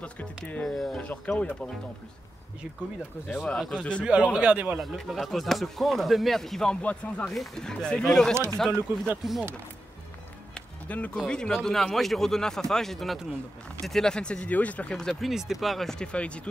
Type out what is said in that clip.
Parce que t'étais genre KO il y a pas longtemps en plus. J'ai le Covid à cause de, Eh ouais, à cause de lui. Alors regardez, voilà, le à cause de ce con là. De merde qui va en boîte sans arrêt. C'est lui le responsable. Il donne le Covid à tout le monde. Il donne le Covid, il me l'a donné à moi, je l'ai redonné à Fafa, je l'ai donné à tout le monde. C'était la fin de cette vidéo, j'espère qu'elle vous a plu. N'hésitez pas à rajouter Farid Zitou.